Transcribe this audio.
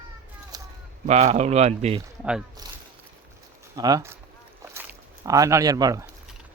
બા આવડવા દે આજ. હા, આ નાળિયેર પાડવા.